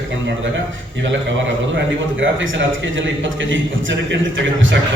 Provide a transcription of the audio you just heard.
ಮಾಡಿದಾಗ ಇವೆಲ್ಲ ಕವರ್ ಆಗೋದು. ಆ್ಯಂಡ್ ಇವತ್ತು ಗ್ರಾಫಿಕ್ಸ್ ಎಲ್ಲ 10 ಕೆಜಿ ಎಲ್ಲ 20 ಕೆಜಿ ಒಂದು ಸೆಕೆಂಡ್ ತೆಗೆದು ಬಿಸಾಕ್ತಾರೆ.